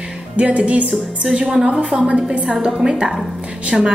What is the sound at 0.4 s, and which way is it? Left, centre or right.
Speech, right.